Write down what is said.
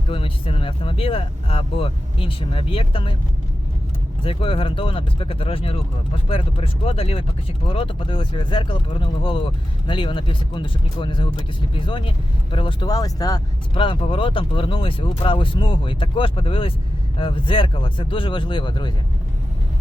Боковими частинами автомобіля або іншими об'єктами, за якою гарантована безпека дорожнього руху. Попереду перешкода, лівий показчик повороту, подивились ліве дзеркало, повернули голову наліво на півсекунди, щоб нікого не загубити у сліпій зоні, перелаштувались та з правим поворотом повернулись у праву смугу. І також подивились в дзеркало. Це дуже важливо, друзі.